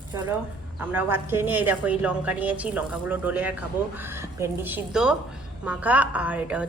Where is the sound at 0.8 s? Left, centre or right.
Centre.